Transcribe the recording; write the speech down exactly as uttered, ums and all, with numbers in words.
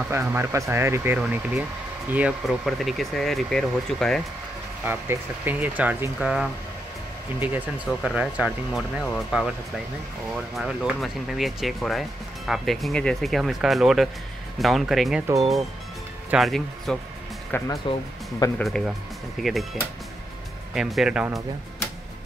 हमारे पास आया रिपेयर होने के लिए। ये अब प्रॉपर तरीके से रिपेयर हो चुका है। आप देख सकते हैं ये चार्जिंग का इंडिकेशन शो कर रहा है चार्जिंग मोड में और पावर सप्लाई में, और हमारा लोड मशीन में भी ये चेक हो रहा है। आप देखेंगे जैसे कि हम इसका लोड डाउन करेंगे तो चार्जिंग शो करना शो बंद कर देगा। जैसे कि देखिए एम्पेयर डाउन हो गया।